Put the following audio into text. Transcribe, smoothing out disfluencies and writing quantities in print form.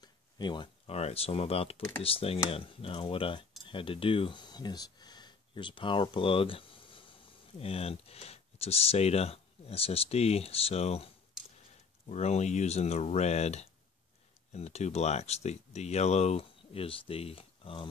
Anyway, alright, so I'm about to put this thing in. Now what I had to do is, here's a power plug, and it's a SATA SSD, so we're only using the red and the two blacks. The yellow is the